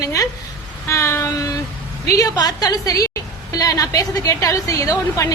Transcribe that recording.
பண்ணுங்க. வீடியோ பார்த்தாலும் சரி, இல்ல நான் பேசுறது கேட்டாலும் சரி, ஏதோ ஒன்று பண்ணுங்க.